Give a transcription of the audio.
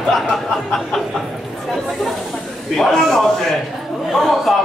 Buonanotte. Komo esta?